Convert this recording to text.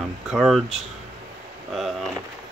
Cards.